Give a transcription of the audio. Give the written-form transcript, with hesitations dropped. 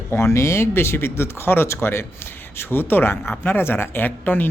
অনেক বেশি বিদ্যুৎ খরচ করে। সুতরাং আপনারা যারা 1 টন।